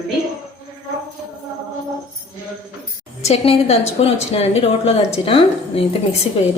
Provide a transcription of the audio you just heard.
చట్నీ అయితే దంచుకొని వచ్చినానండి, రోట్లో దంచిన. నేనైతే మిక్సీకి వేయను.